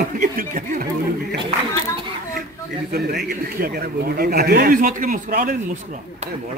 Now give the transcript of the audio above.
क्या कह रहा बोलूं, जो भी सोच के मुस्कुराओ नहीं मुस्कुराओ।